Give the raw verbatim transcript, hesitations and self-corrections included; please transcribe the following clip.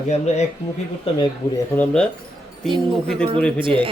আগে আমরা একমুখী করতাম এক বুড়ি, এখন আমরা তিন মুখিতে করে ফেলি।